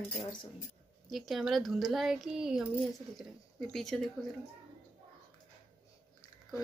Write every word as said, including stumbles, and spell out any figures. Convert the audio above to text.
घंटे और सोएंगे। ये कैमरा धुंधला है कि हम ही ऐसे दिख रहे हैं? ये पीछे देखो जरा।